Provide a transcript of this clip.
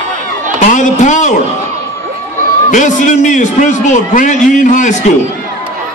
By the power vested in me as principal of Grant Union High School,